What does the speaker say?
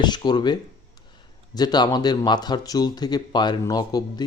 করবে, যেটা আমাদের মাথার চুল থেকে পায়ের নখ অবধি।